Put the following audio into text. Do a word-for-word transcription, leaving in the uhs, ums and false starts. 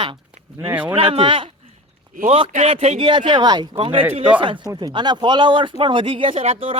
નહીં, હું નથી. ઓકે થઈ ગયા છે ભાઈ, કોંગ્રેચ્યુલેશન. શું થઈ ગયું? અને ફોલોવર્સ પણ વધી ગયા છે રાતો.